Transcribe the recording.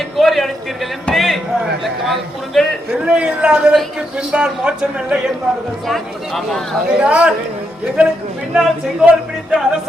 கோரி அழைத்தீர்கள் என்று விளக்கமாக கூறுங்கள். பிள்ளை இல்லாதவருக்கு பின்பால் மோட்சம் இல்லை என்பார்கள் சுவாமி. ஆகையால் எங்களுக்கு பின்னால் செங்கோல் பிடித்த அரச.